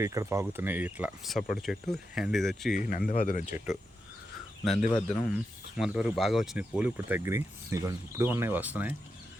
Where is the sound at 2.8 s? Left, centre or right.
Left.